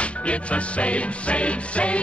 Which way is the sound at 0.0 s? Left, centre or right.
Left.